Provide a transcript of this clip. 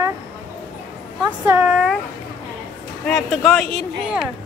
Foster. We have to go in here.